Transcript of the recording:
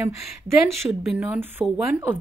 Then should be known for one of